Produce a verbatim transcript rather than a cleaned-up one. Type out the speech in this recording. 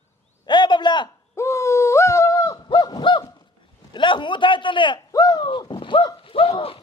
એ બબલા, એટલે હું થાય તને?